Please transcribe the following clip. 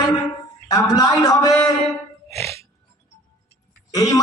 Applied হবে। এই।